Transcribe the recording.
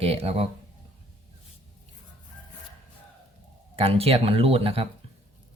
กะแล้วก็ กันเชือกมันรูดนะครับ